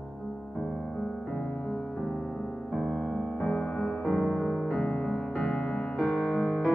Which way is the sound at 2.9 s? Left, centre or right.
Left.